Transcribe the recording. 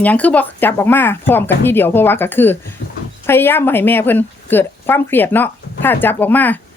หยังคือบ่จับออกมาพร้อมกันทีเดียวเพราะว่าก็คือ พยายามบ่ให้แม่เพิ่นเกิดความเครียดเนาะถ้าจับออกมา